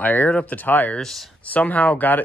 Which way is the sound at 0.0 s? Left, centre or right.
Centre.